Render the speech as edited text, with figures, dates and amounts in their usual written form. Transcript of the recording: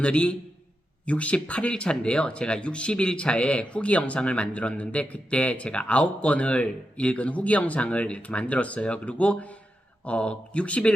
오늘이 68일차인데요. 제가 60일차에 후기 영상을 만들었는데 그때 제가 9권을 읽은 후기 영상을 이렇게 만들었어요. 그리고 60일.